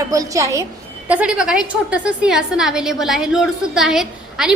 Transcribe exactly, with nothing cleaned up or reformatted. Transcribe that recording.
मार्बलचे आहे. त्यासाठी बघा, हे छोटंसं सिंहासन अवेलेबल आहे, लोड सुद्धा आहेत आणि.